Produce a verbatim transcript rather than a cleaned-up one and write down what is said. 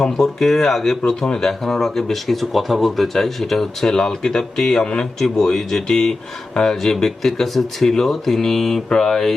সম্পর্কে আগে প্রথমে দেখানোর আগে বেশ কিছু কথা বলতে চাই। সেটা হচ্ছে, লাল কিতাবটি এমন একটি বই যেটি যে ব্যক্তির কাছে ছিল তিনি প্রায়